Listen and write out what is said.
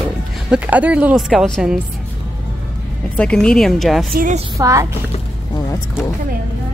Look, other little skeletons. It's like a medium, Jeff. See this flag? Oh, that's cool. Come here.